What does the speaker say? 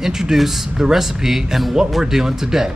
Introduce the recipe and what we're doing today.